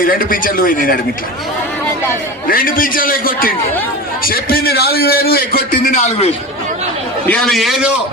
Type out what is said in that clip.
రెండు పింఛన్లు పోయినాయి నడుమిట్లా. రెండు పింఛన్లు ఎగ్గొట్టింది. చెప్పింది 4000, ఎగ్గొట్టింది 4000. ఇవాళ ఏదో.